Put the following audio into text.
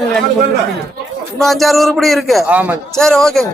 இன்னும் 5-6 உருப்படி இருக்கு. ஆமாங்க. சரி, ஓகேங்க.